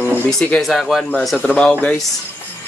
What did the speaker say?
Busy kay sa kuan ba sa trabaho, guys.